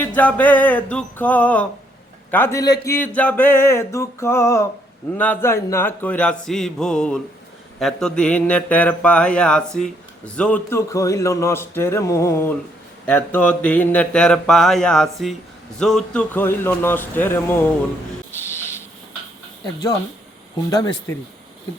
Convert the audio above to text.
যাবে দুঃখ, কাঁদিলে কি যাবে দুঃখ, না যাই না কইরাছি ভুল। এতদিন টের পাইয়াছি যৌতুক হইল নষ্টের মূল। এতদিন টের পাইয়াছি যৌতুক হইল নষ্টের মূল। একজন হুন্ডা মিস্ত্রি। কিন্তু।